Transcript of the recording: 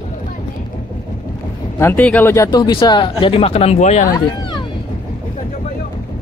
Nanti kalau jatuh bisa jadi makanan buaya nanti. Kita coba yuk.